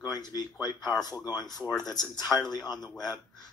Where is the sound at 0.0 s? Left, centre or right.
Left.